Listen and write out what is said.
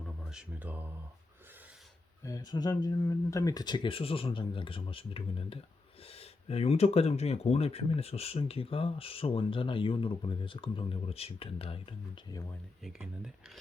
많으십니다. 손상진단 및 대책의 수소 손상진단 계속 말씀드리고 있는데, 용접 과정 중에 고온의 표면에서 수증기가 수소 원자나 이온으로 분해돼서 금속 내부로 침입된다, 이런 이제 용어에 얘기했는데,